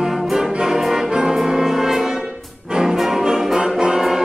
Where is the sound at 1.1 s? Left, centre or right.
Centre.